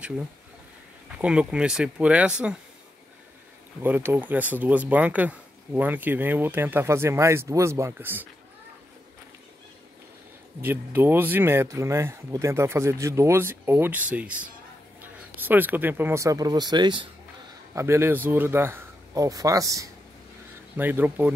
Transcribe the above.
Viu? Como eu comecei por essa, agora eu tô com essas duas bancas. O ano que vem eu vou tentar fazer mais duas bancas de 12 metros, né? Vou tentar fazer de 12 ou de 6. Só isso que eu tenho para mostrar para vocês. A belezura da alface na hidroponia.